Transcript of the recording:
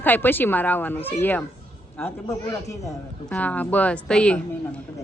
થાય પછી મારે આવવાનું છે એમ. હા, તે બપોરા થઈ જાય હવે ટૂંક હા, બસ તઈ. મહિનામાં કદાચ.